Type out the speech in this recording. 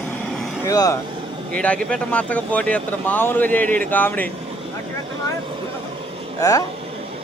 ఇగో ఈడు అగ్గిపెట్ట మచ్చగా పోటీ చేస్తాడు, మామూలుగా చేయడు ఈడు కామెడీ. ఆ?